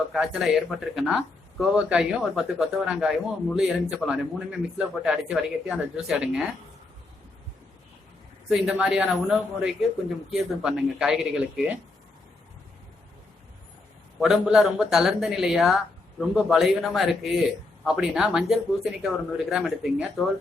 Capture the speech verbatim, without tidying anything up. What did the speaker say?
காய்ச்சலா ஏற்பட்டிருக்குன்னா கோவக்காயும் ஒரு பத்து கொத்தவரங்காயும் முழு எலுமிச்சை பழம் மூணுமே மிக்ஸில் போட்டு அடிச்சு வடிகட்டி அந்த ஜூஸ் எடுங்க. ஸோ இந்த மாதிரியான உணவு முறைக்கு கொஞ்சம் முக்கியத்துவம் பண்ணுங்க காய்கறிகளுக்கு. உடம்புல ரொம்ப தளர்ந்த நிலையா ரொம்ப பலவீனமா இருக்கு அப்படின்னா மஞ்சள் பூசணிக்காய் ஒரு நூறு கிராம் எடுத்துங்க. தோல்.